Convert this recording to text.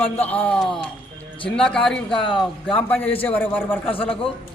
చిన్న గ్రామ పంచాయతీ చేసే వర్కర్స్లకు.